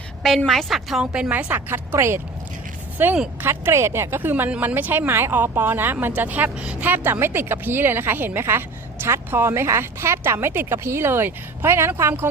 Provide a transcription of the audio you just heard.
เป็นไม้สักทองเป็นไม้สักคัดเกรด ซึ่งคัดเกรดเนี่ยก็คือมันไม่ใช่ไม้อปอนะ มันจะแทบจะไม่ติดกับพีเลยนะคะ เห็นไหมคะ ชัดพอไหมคะ แทบจะไม่ติดกับพีเลย เพราะฉะนั้นความคง